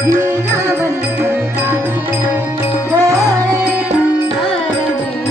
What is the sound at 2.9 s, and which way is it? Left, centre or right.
Music, right.